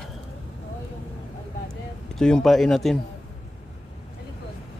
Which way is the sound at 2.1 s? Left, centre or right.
Centre.